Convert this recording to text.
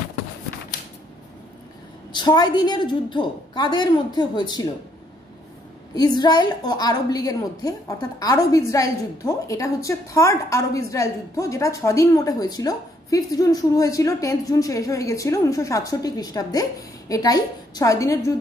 6 দিনের যুদ্ধ কাদের মধ্যে হয়েছিল? ইসরায়েল ও আরব লীগের মধ্যে, অর্থাৎ আরব ইসরায়েল যুদ্ধ। এটা হচ্ছে থার্ড আরব ইসরায়েল যুদ্ধ, যেটা 6 দিন মোটে হয়েছিল। 5 জুন শুরু হয়েছিল, 10 জুন শেষ হয়ে গেছিল 1967 খ্রিস্টাব্দে। এটাই 6 দিনের যুদ্ধ।